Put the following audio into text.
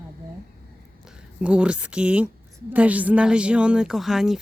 Górski, też znaleziony, kochani, w